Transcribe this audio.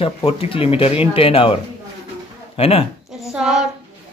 40 kilometer in 10 hour, होइन? Sir.